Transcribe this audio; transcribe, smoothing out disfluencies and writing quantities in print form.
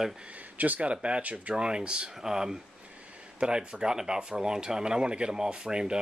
I've just got a batch of drawings that I had forgotten about for a long time, and I want to get them all framed up.